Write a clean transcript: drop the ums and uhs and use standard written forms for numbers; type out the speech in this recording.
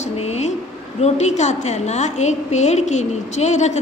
उसने रोटी का थैला एक पेड़ के नीचे रख।